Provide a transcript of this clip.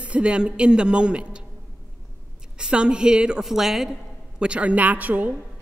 To them in the moment. Some hid or fled, which are natural.